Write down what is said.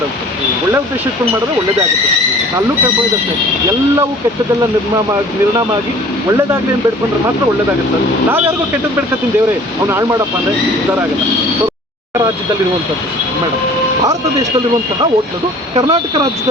ಒಳ್ಳೆ ಉದ್ದೇಶ ಇಟ್ಕೊಂಡು ಮಾಡಿದ್ರೆ ಒಳ್ಳೇದೇ ಆಗುತ್ತೆ. ಅಲ್ಲೂ ಕೇಳ್ಕೊಂಡಿದ್ದಷ್ಟೇ, ಎಲ್ಲವೂ ಕೆಟ್ಟದ್ದೆಲ್ಲ ನಿರ್ನಾಮ ಆಗಿ ಒಳ್ಳೇದಾಗ್ಲಿ ಅಂತ ಬೇಡ್ಕೊಂಡ್ರೆ ಮಾತ್ರ ಒಳ್ಳೇದಾಗುತ್ತೆ ಸರ್. ನಾವ್ ಯಾರಿಗೋ ಕೆಟ್ಟದ್ದು ಬೇಡ್ಕೊತೀನಿ, ದೇವ್ರೇ ಅವ್ನು ಹಾಳು ಮಾಡಪ್ಪ ಅಂದ್ರೆ ಉದ್ಧಾರ ಆಗಲ್ಲ. ಸೊ ರಾಜ್ಯದಲ್ಲಿರುವಂಥದ್ದು ಮೇಡಮ್, ಭಾರತ ದೇಶದಲ್ಲಿರುವಂತಹ ಹೋಟ್ಲದು ಕರ್ನಾಟಕ ರಾಜ್ಯದ.